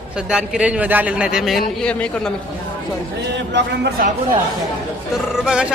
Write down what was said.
सध्या आणखी रेंजमध्ये आलेलं नाही ते. मी economic block number 6 कुठे? तर बघा.